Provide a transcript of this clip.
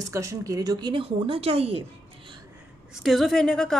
Discussion के लिए, जो कि इन्हें होना चाहिए। स्किज़ोफ्रेनिया का।